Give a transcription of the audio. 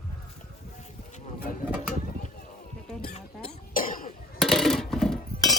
పెట్టేయండి మూత.